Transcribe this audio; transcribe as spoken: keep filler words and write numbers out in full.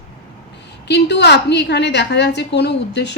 কিন্তু আপনি এখানে দেখা যাচ্ছে কোনো উদ্দেশ্য।